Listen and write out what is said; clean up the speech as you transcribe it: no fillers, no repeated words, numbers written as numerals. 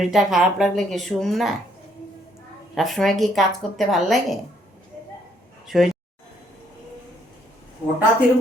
শরীরটা খারাপ লাগলে কি শুম না? সবসময় কি কাজ করতে ভাল লাগে? শরীর হঠাৎ এরকম।